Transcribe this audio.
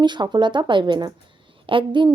সফলতা পাইবে না। একদিন।